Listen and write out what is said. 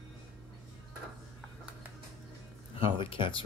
Oh, the cat's